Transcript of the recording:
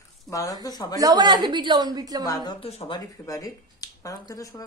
বাদাম তো সবারই লবণ আছে, বিট লবণ, বিট লবণ। বাদাম তো সবারই ফেভারিট, বাদাম খেতে সবাই।